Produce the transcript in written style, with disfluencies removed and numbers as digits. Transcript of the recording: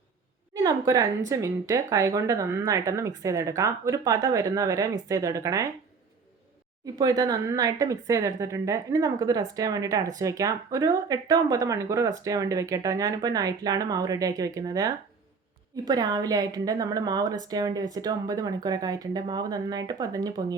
ഇനി നമുക്കൊരു 5 മിനിറ്റ് കൈകൊണ്ട് നന്നായിട്ടൊന്ന് മിക്സ് ചെയ്തെടുക്കാം. ഒരു പത വരുന്നവരെ മിക്സ് ചെയ്തെടുക്കണേ. ഇപ്പോൾ ഇത് നന്നായിട്ട് മിക്സ് ചെയ്തെടുത്തിട്ടുണ്ട്. ഇനി നമുക്കിത് റെസ്റ്റ് ചെയ്യാൻ വേണ്ടിയിട്ട് അടച്ചു വെക്കാം. ഒരു 8-9 മണിക്കൂർ റെസ്റ്റ് ചെയ്യാൻ വേണ്ടി വെക്കാം കേട്ടോ. ഞാനിപ്പോൾ നൈറ്റിലാണ് മാവ് റെഡിയാക്കി വെക്കുന്നത്. ഇപ്പോൾ രാവിലെ ആയിട്ടുണ്ട്. നമ്മൾ മാവ് റെസ്റ്റ് ചെയ്യാൻ വേണ്ടി വെച്ചിട്ട് 9 മണിക്കൂറൊക്കെ ആയിട്ടുണ്ട്. മാവ് നന്നായിട്ട് പതഞ്ഞ് പൊങ്ങി.